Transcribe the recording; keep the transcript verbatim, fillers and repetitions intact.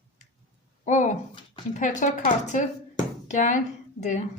O İmparator kartı geldi.